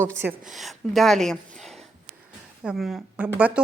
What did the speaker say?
Хлопців. Далі. Батон.